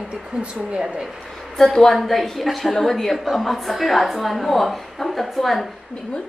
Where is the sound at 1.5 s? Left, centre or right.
Centre.